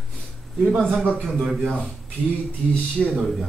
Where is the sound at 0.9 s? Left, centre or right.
Centre.